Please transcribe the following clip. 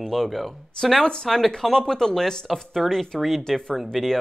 Logo. So now it's time to come up with a list of 33 different video